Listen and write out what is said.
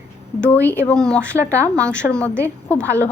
দই এবং মশলাটা মাংসের মধ্যে খুব ভালো।